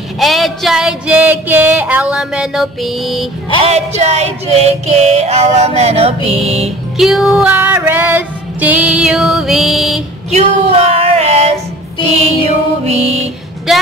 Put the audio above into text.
H I J K L M N O P. H I J K L M N O P. Q R S T U V. Q R S T U V.